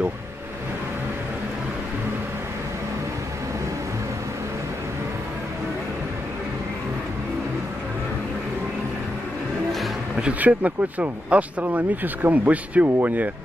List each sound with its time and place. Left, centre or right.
10.2 s speech: right